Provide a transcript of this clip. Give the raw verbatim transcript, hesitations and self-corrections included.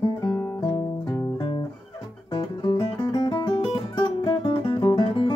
(no speech)